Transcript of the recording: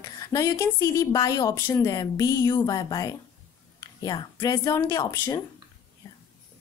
Now you can see the buy option there, BUY buy. Yeah, press on the option. Yeah.